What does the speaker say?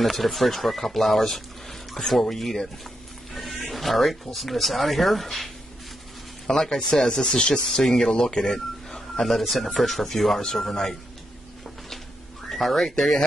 Into the fridge for a couple hours before we eat it. Alright, pull some of this out of here. And like I said, this is just so you can get a look at it. I let it sit in the fridge for a few hours overnight. Alright, there you have